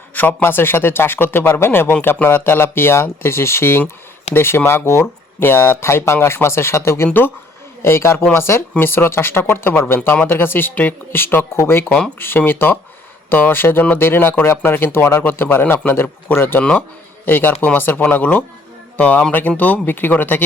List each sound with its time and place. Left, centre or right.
0.1 s a man's voice: left
12.5 s speech: left